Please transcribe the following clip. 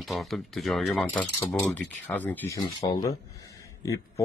Tortib bitta joyga montaj qilib bo'ldik. Ozgincha ishimiz qoldi. И.